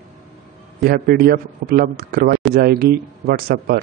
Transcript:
यह PDF उपलब्ध करवाई जाएगी व्हाट्सएप पर।